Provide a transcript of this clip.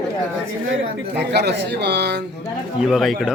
ही बघा इकडं.